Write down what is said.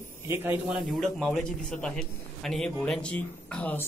हे काही तुम्हाला निवडक मावळे जे दिसत आहेत आणि हे घोड्यांची.